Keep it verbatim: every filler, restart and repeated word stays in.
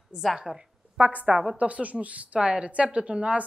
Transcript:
Захар. Пак става, то всъщност това е рецептата, но аз